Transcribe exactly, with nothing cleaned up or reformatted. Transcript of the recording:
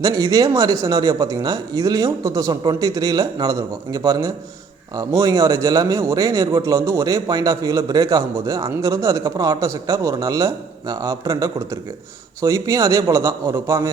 தென் இதே மாதிரி சினாரியோ பார்த்தீங்கன்னா இதுலேயும் two thousand twenty த்ரீல நடந்திருக்கும். இங்கே பாருங்கள், மூவிங் ஆவரேஜ் எல்லாமே ஒரே நேர்கோட்டில் வந்து ஒரே பாயிண்ட் ஆஃப் வியூவில் பிரேக் ஆகும்போது அங்கேருந்து அதுக்கப்புறம் ஆட்டோ செக்டார் ஒரு நல்ல அப் ட்ரெண்டை கொடுத்துருக்கு. ஸோ இப்பயும் அதே போல் தான் ஒரு ஃபார்மேஷன்.